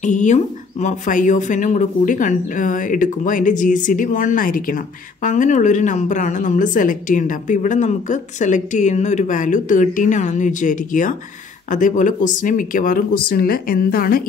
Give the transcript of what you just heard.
ഇയും phi of എന്നും കൂടെ കൂടി എടുക്കുമ്പോൾ അതിന്റെ GCD 1 ആയിരിക്കണം. അപ്പം അങ്ങനെയുള്ളൊരു നമ്പറാണ് നമ്മൾ സെലക്ട് ചെയ്യേണ്ടത്. അപ്പോൾ ഇവിടെ നമുക്ക് സെലക്ട് ചെയ്യുന്ന ഒരു വാല്യൂ 13 ആണെന്ന് വിചാരിക്കുക. അതേപോലെ ക്വസ്റ്റിനെ മിക്കവാറും ക്വസ്റ്റ്യനിൽ എന്താണ്